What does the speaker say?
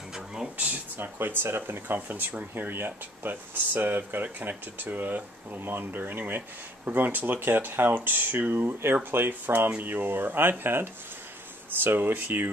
The remote, it's not quite set up in the conference room here yet, but I've got it connected to a little monitor anyway. We're going to look at how to AirPlay from your iPad. So if you